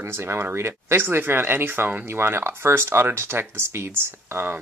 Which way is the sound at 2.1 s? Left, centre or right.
Right.